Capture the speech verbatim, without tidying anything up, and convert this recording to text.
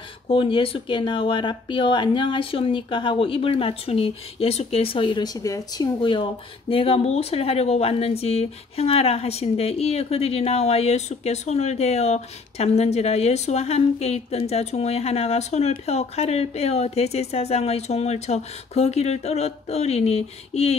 곧 예수께 나와 랍비여 안녕하시옵니까 하고 입을 맞추니 예수께서 이르시되 친구여 네가 무엇을 하려고 왔는지 행하라 하신대. 이에 그들이 나와 예수께 손을 대어 잡는지라. 예수와 함께 있던 자 중의 하나가 손을 펴 칼을 빼어 대제사장의 종을 쳐 그 귀를 떨어뜨리니 이에.